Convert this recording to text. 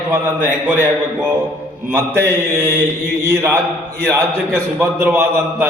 ವಾದಂಥ enquiry ಆಗಬೇಕು. ಮತ್ತೆ ಈ ರಾಜ್ಯಕ್ಕೆ ಸುಭದ್ರವಾದಂಥ.